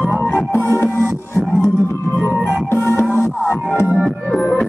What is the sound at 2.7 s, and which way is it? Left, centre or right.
Music, left.